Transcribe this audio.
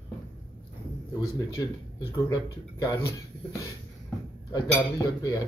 That was mentioned has grown up to a godly young man.